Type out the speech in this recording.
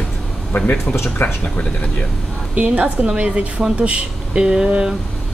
Vagy miért fontos a Crushnek, hogy legyen egy ilyen? Én azt gondolom, hogy ez egy fontos.